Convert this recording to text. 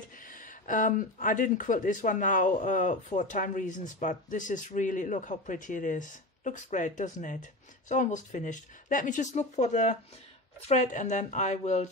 I didn't quilt this one now for time reasons, but this is really, look how pretty it is. Looks great, doesn't it? It's almost finished. Let me just look for the thread and then I will.